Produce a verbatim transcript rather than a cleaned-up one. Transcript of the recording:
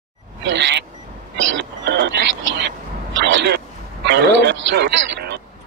Hello?